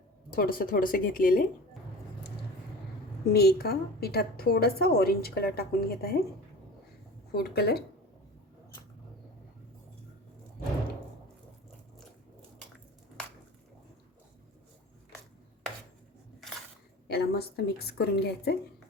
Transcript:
थोडंसं थोडंसं घेतलेले. मी एका पिठात थोडासा ऑरेंज कलर टाकून घेत आहे, फूड कलर. याला मस्त मिक्स करून घ्यायचं आहे.